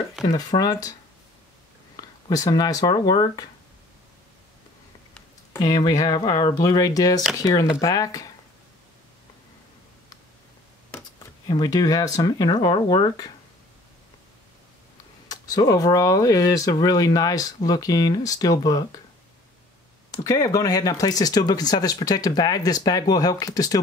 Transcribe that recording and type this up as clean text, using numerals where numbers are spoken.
In the front with some nice artwork. And we have our Blu-ray disc here in the back. And we do have some inner artwork. So overall, it is a really nice looking steelbook. Okay, I've gone ahead and I placed this steelbook inside this protective bag. This bag will help keep the steelbook